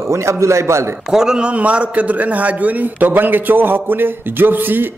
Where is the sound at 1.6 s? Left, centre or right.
Right.